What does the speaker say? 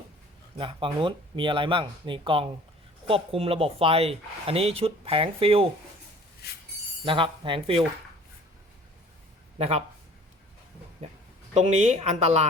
นะฝั่งนู้นมีอะไรมั่งนี่กล่องควบคุมระบบไฟ อันนี้ชุดแผงฟิวส์ นะครับ แผงฟิวส์ นะครับ เนี่ยตรงนี้อันตราย